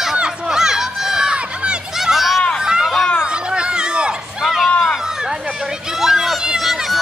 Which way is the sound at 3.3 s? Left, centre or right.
Right.